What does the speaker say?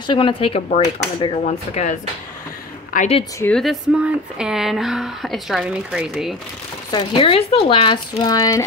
Actually want to take a break on the bigger ones because I did 2 this month and it's driving me crazy. So here is the last one.